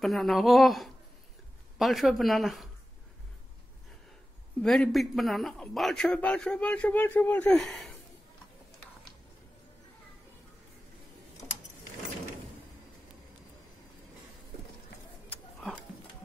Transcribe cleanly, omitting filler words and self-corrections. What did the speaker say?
Banana, oh, большой banana. Very big banana. Большой, большой, большой, большой, большой.